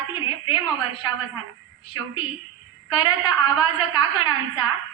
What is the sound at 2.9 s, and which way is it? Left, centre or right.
A woman's voice, centre.